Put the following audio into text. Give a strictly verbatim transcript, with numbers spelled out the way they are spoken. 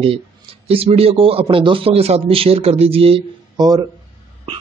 इस वीडियो को अपने दोस्तों के साथ भी शेयर कर दीजिए और।